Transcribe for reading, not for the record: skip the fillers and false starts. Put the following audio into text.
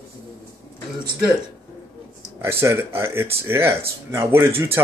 That it's dead. I said, it's now what did you tell